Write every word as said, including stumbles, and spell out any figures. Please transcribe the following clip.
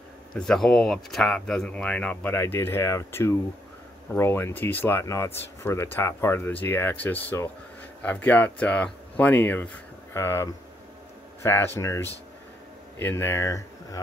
Because the hole up top doesn't line up, but I did have two roll-in T-slot nuts for the top part of the Z-axis, so I've got uh, plenty of um, fasteners in there.